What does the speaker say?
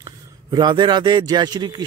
Radhe Radhe, Jai Shri Krishna.